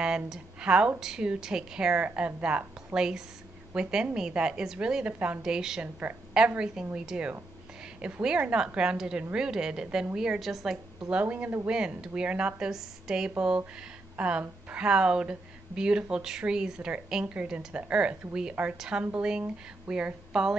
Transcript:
And how to take care of that place within me that is really the foundation for everything we do. If we are not grounded and rooted, then we are just like blowing in the wind. We are not those stable, proud, beautiful trees that are anchored into the earth. We are tumbling, we are falling.